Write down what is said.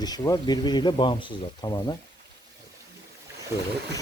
Girişi var. Birbiriyle bağımsızlar tamamen. Şöyle.